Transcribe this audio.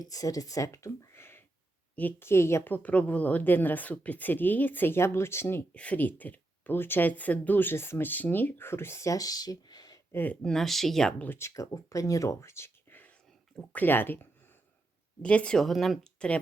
Це рецептом, який я попробувала один раз у піцерії, це яблучний фрітер. Получається дуже смачні, хрустящі наші яблучка у паніровочці, у клярі. Для цього нам треба.